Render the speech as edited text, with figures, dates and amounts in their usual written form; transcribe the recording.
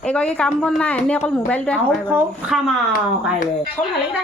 এইগৰাকী কাম বন নাই, এনেই অকল মোবাইলটোৱে। খাম আৰু কাইলৈ।